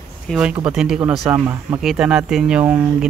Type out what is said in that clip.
Iwan ko ba't hindi ko nasama. Makita natin yung